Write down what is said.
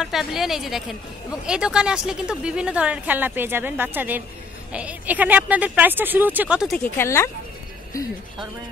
Pavilion, এই যে দেখেন। এবং এই দোকানে আসলে কিন্তু বিভিন্ন ধরনের খেলনা পেয়ে যাবেন বাচ্চাদের। এখানে আপনাদের প্রাইসটা শুরু হচ্ছে কত থেকে খেলনার?